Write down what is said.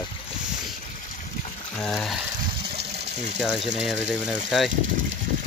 These guys in here are doing okay.